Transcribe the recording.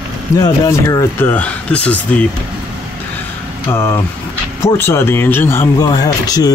Now down here at this is the port side of the engine. I'm going to have to